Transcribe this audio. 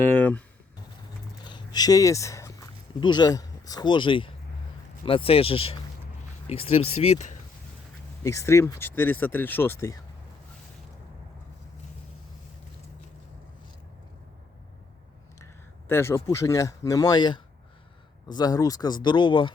Ще є дуже схожий на цей же ж Extreme Sweet, Extreme 436. Теж опушення немає, загрузка здорова.